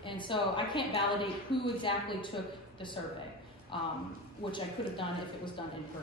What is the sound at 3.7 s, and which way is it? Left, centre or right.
Speech, centre.